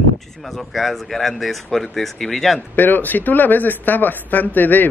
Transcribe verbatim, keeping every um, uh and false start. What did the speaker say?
Muchísimas hojas grandes, fuertes y brillantes. Pero si tú la ves, está bastante débil.